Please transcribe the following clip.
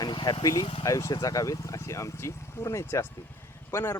आणि हॅपीली आयुष्य जगावेत अशी आमची पूर्ण इच्छा असते. पण.